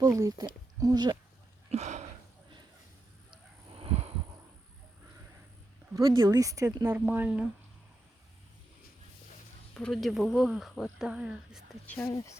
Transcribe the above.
Полити. Може. Вроді листя нормально. Вроді вологи хватає, вистачає все.